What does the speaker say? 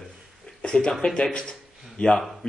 C'est un prétexte. Il y a